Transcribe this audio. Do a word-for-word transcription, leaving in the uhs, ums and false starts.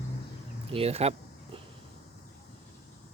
นี่นะครับ